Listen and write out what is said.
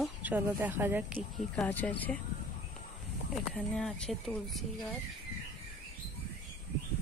চলো দেখা যাক কি কি গাছ আছে। এখানে আছে তুলসী গাছ।